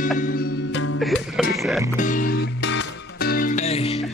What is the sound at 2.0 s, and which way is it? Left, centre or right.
Music, left.